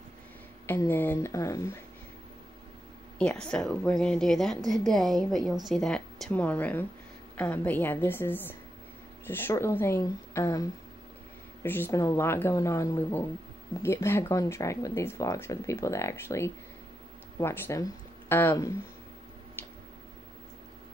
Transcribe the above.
And then, yeah, so we're going to do that today, but you'll see that tomorrow. But yeah, this is just a short little thing. There's just been a lot going on. We will get back on track with these vlogs for the people that actually watch them.